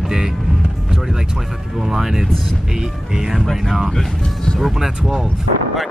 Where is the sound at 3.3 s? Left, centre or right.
Centre.